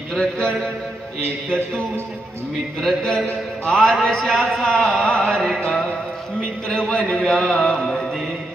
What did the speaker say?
मित्र कर एक तू मित्र कर आरशासारखा, मित्र वनव्यामध्ये.